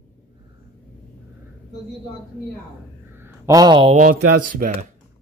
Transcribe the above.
Because you locked me out. Oh, well, that's bad.